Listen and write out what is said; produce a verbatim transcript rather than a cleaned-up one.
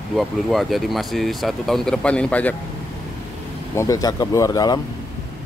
dua puluh dua. Jadi masih satu tahun ke depan ini pajak. Mobil cakep luar dalam.